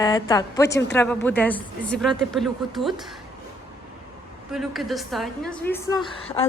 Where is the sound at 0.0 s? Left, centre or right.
Centre.